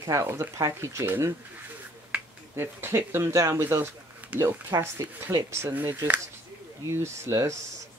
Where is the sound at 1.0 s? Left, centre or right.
Right.